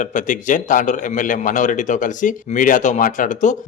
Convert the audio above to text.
Prateek Jain Tandur MLA Manohar రెడ్డితో కలిసి మీడియాతో మాట్లాడుతూ,